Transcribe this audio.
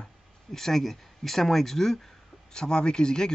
X1 moins x2, ça va avec les y.